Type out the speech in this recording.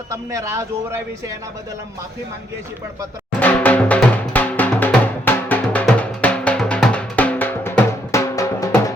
તમને રાહ જોવરાવી છે એના બદલ અમે માફી માંગીએ છીએ, પણ પત્ર.